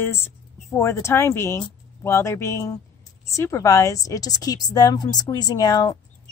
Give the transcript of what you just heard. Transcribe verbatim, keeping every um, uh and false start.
Is for the time being, while they're being supervised, it just keeps them from squeezing out.